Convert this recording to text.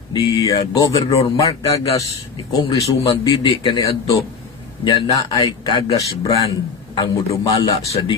Ni Governor Mark Cagas, ni Congresswoman Didi kaniadto, nya naay Cagas brand ang mudumala sa.